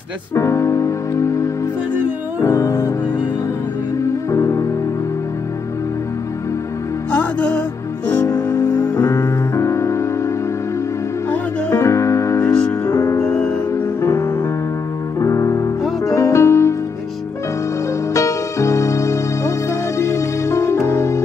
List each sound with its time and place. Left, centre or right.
0.3 s music: left
2.4 s music: left
4.3 s music: left
7.1 s music: left
8.5 s music: left
9.0 s music: left
11.8 s music: left
15.1 s music: left
18.1 s music: left